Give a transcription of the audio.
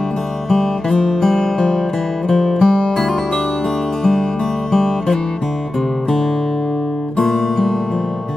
(no speech)